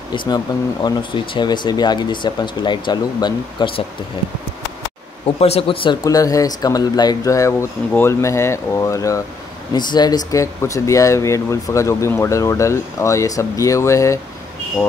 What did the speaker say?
इसमें अपन on off switch है वैसे भी आगे, जिससे अपन इसको लाइट चालू बंद कर सकते हैं। ऊपर से कुछ सर्कुलर है, इसका मतलब लाइट जो है वो गोल में है। और नीचे साइड इसके कुछ दिया है वेड वुल्फ का जो भी मॉडल वॉडल और ये सब दिए हुए हैं। और।